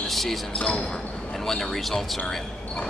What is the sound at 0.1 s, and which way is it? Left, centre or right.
Speech, centre.